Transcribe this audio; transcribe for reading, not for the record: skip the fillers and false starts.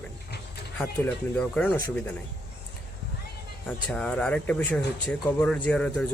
হাত তুলে আপনি দোয়া করেন, অসুবিধা নেই। আচ্ছা, আর আরেকটা বিষয় হচ্ছে কবরের জিয়ারতের।